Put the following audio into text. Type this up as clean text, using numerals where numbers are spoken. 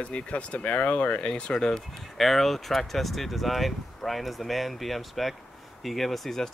Need custom aero or any sort of aero track tested design, Brian is the man, BMSpec. He gave us these